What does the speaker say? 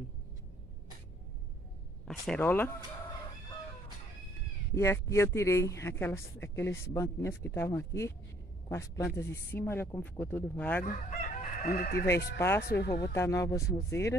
Acerola. E aqui eu tirei aqueles banquinhos que estavam aqui, com as plantas em cima. Olha como ficou tudo vago. Onde tiver espaço, eu vou botar novas roseiras.